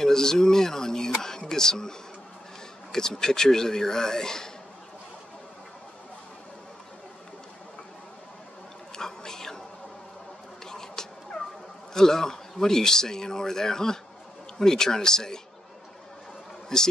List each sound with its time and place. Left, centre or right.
0.0 s a sound: centre
1.5 s speech: centre
8.9 s whispering: centre
10.6 s cat: centre
11.9 s speech: centre
16.7 s speech: centre